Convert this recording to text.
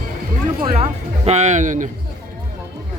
드셔볼라? 아니, 아니, 아니.